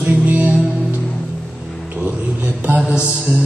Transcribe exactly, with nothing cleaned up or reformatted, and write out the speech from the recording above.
Sufrimiento, tu horrible padecer.